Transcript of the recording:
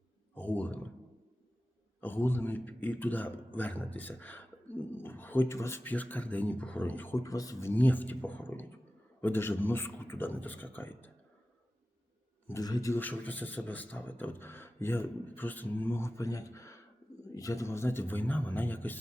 Голими. Голими і туди вернетеся. Хоч вас в П'єр Кардені похоронять, хоч вас в нефті похоронять. Ви навіть в носку туди не доскакаєте. Друге діло, що ви після себе ставите. От я просто не можу понять. Я думав, знаєте, війна, вона якось.